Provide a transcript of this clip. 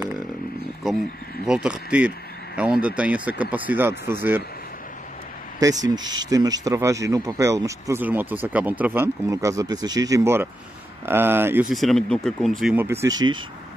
Como volto a repetir, a Honda tem essa capacidade de fazer péssimos sistemas de travagem no papel, mas depois as motos acabam travando, como no caso da PCX, embora eu sinceramente nunca conduzi uma PCX.